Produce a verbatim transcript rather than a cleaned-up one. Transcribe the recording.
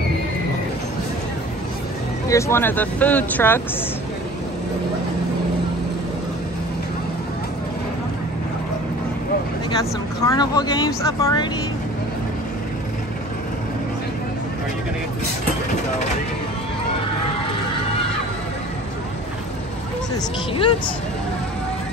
Here's one of the food trucks. They got some carnival games up already. Are you gonna get this? This is cute.